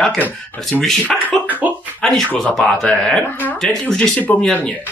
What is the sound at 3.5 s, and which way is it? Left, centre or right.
Speech, centre.